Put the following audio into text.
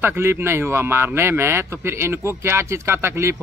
तकलीफ नहीं हुआ मारने में, तो फिर इनको क्या चीज का तकलीफ?